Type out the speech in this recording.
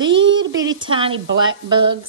Little bitty tiny black bugs.